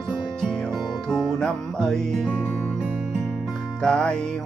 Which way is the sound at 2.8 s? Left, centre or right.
Centre.